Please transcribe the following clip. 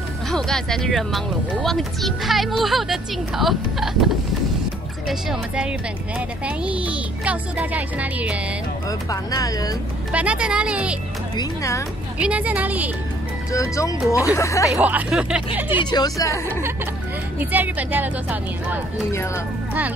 然后我刚才实在是热懵了，我忘记拍幕后的镜头。这个是我们在日本可爱的翻译，告诉大家你是哪里人？版纳人。版纳在哪里？云南。云南在哪里？这是中国。废话。地球上。你在日本待了多少年了？ 5年了。那很